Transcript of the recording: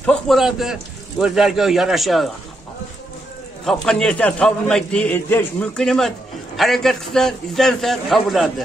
To'q bo'ladi, o'zlariga yarasha topgan narsa topilmaydi deyish mumkin emas. Harakat qilsa, izlansa topiladi.